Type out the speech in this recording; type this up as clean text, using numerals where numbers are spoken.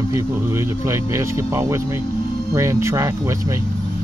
People who either played basketball with me, ran track with me.